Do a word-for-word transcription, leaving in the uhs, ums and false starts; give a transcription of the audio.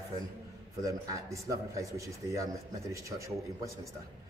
For them at this lovely place, which is the um, Methodist Church Hall in Westminster.